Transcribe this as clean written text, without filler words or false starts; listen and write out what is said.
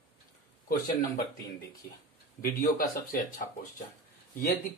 Question number 3 देखिए, video का सबसे अच्छा क्वेश्चन। यदि